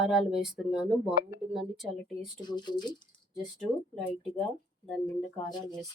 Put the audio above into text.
కారాలు వేస్తున్నాను. బాగుంటుందండి, చాలా టేస్ట్గా ఉంటుంది. జస్ట్ లైట్గా దాని మీద కారాలు వేస్తున్నాను.